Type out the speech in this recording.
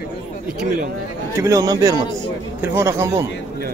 2 million. 2 milliondan bermadingiz. Telefon raqami bormi?